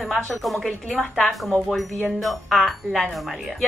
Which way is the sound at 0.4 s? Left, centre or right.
Centre.